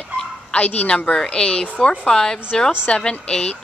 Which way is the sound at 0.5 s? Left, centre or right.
Left.